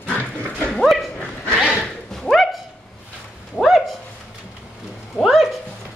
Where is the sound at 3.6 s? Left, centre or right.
Centre.